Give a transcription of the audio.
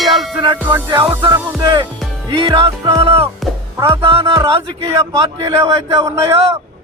చేయాల్సినటువంటి అవసరం ఉంది. ఈ రాష్ట్రంలో ప్రధాన రాజకీయ పార్టీలు ఏవైతే ఉన్నాయో